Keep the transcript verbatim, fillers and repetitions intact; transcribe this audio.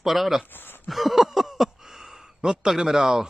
Paráda. No tak jdeme dál.